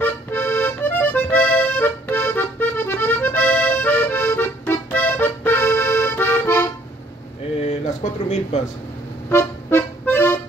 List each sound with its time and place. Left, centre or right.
0.0 s accordion: centre
7.6 s a sound: left
9.3 s music: centre